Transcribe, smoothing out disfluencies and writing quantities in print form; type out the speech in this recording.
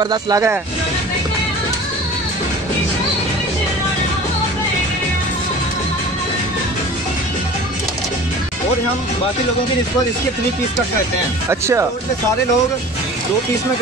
जबरदस्त लग रहा है। और हम बाकी लोगों की निस्बत इसके 3 पीस कट करते हैं। अच्छा। और सारे लोग 2 पीस में।